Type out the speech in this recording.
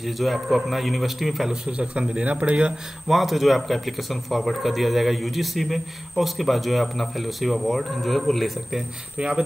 ये जो है आपको अपना यूनिवर्सिटी में फेलोशिप सेक्शन में देना पड़ेगा। वहाँ से जो है आपका एप्लीकेशन फॉरवर्ड कर दिया जाएगा यूजीसी में और उसके बाद जो है अपना फेलोशिप अवार्ड जो है वो ले सकते हैं। तो यहाँ पे।